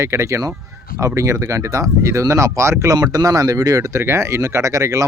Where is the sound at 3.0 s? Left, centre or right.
Right.